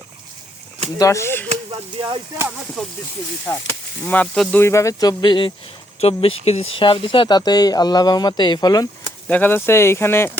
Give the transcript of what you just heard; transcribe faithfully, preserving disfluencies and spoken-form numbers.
দশ দুইবার দেওয়া হয়েছে আমার চব্বিশ কেজি সার। মাত্র দুইভাবে চব্বিশ চব্বিশ কেজি সার দিছে, তাতেই আল্লাহ রহমতে এই ফলন দেখা যাচ্ছে। এইখানে।